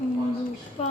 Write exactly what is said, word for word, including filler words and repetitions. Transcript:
Gopal.